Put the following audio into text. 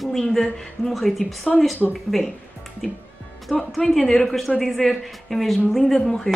Linda de morrer, tipo, só neste look, bem, tipo, estão a entender o que eu estou a dizer? É mesmo linda de morrer.